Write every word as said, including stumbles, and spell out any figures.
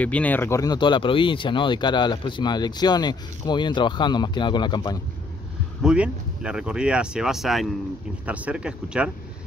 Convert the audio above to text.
Viene recorriendo toda la provincia, ¿no?, de cara a las próximas elecciones. ¿Cómo vienen trabajando más que nada con la campaña? Muy bien, la recorrida se basa en, en estar cerca, escuchar.